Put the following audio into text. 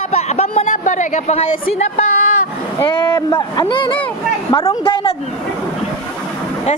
Abang mo na bare, gapanga sinapa, ano ini? Marunggay na.